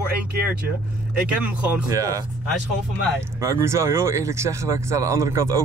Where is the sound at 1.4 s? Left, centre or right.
Right.